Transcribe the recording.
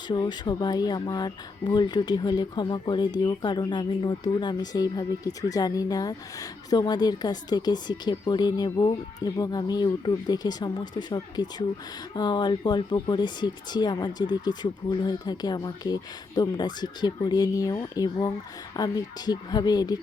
সবাই আমার ভুল ত্রুটি হলে ক্ষমা করে দিও, কারণ আমি নতুন, আমি সেইভাবে কিছু জানি না। তোমাদের কাছ থেকে শিখে পড়ে নেব এবং আমি ইউটিউব দেখে সমস্ত সব কিছু অল্প অল্প করে শিখছি। আমার যদি কিছু ভুল হয়ে থাকে আমাকে তোমরা শিখিয়ে পড়িয়ে নিও এবং আমি ঠিকভাবে এডিট।